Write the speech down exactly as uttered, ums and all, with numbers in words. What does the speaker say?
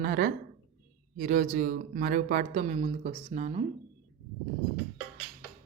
ఉన్నారా? ఈరోజు మరొక పాటతో మీ ముందుకు వస్తున్నాను.